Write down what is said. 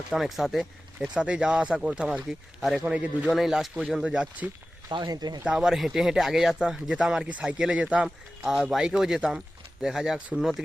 একসাথেই যাওয়া আসা করতাম আর কি। আর এখন এই যে দুজনেই লাস্ট পর্যন্ত যাচ্ছি, তাও হেঁটে হেঁটে। তা আবার হেঁটে হেঁটে আগে যেতাম আর কি, সাইকেলে যেতাম আর বাইকেও যেতাম। দেখা যাক শূন্য থেকে।